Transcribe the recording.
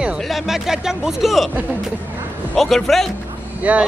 Selamat datang bosku. Oh, girlfriend? Yeah.